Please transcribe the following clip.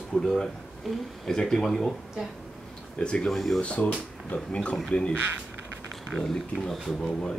Poodle, right? Mm-hmm. Exactly 1 year old? Yeah. Exactly 1 year old. So the main complaint is the licking of the vulva.